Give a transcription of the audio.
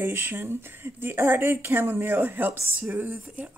The added chamomile helps soothe.